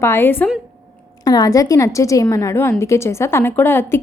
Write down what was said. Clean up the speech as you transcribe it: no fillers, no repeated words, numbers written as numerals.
పాయసం రాజాకి నచ్చే చేయమన్నాడు, అందుకే చేసా. తనకు కూడా అలా థిక్.